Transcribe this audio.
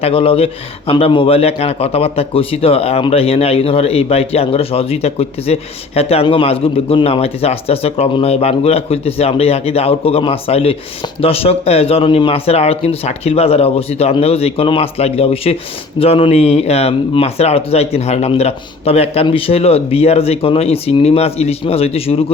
লগে আমরা মোবাইলে একখানা কথাবার্তা কইছি। তো আমরা হিয়ানে আইনের হরে এই বাইটি আঙ্গরে সহযোগিতা করতেছে, হাতে আঙ্গ মাছগুন বেগুন নামাইতেছে, আস্তে আস্তে ক্রমান্বয়ে বানগুলা খুলতেছে। আমরা ইহাকে আউট কোগা মাছ চাইলে। দর্শক, জননী মাছের আড়ত কিন্তু চাটখিল বাজারে অবস্থিত। আপনাকে যে কোনো মাছ লাগলে অবশ্যই জননী মাছের আড়তে যাইতেন হারেন আপনারা। তবে একখান বিষয় হলো, বিয়ার যে কোনো চিংড়ি মাছ, ইলিশ মাছ হইতে শুরু।